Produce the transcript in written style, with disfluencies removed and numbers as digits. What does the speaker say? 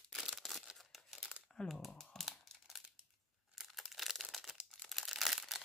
Alors.